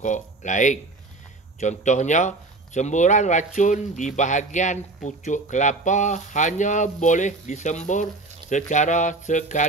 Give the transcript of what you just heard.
Pokok lain. Contohnya, semburan racun di bahagian pucuk kelapa hanya boleh disembur secara sekali.